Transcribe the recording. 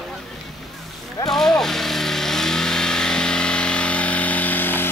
Hände hoch!